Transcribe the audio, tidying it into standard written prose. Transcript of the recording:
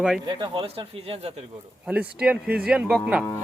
ভাই? এটা একটা হলস্টাইন ফ্রিজিয়ান জাতের গরু। হলস্টেইন ফ্রিজিয়ান বকনা।